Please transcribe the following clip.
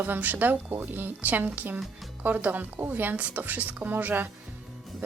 Szydełku i cienkim kordonku, więc to wszystko może